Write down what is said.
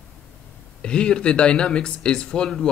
Here the dynamics is followed.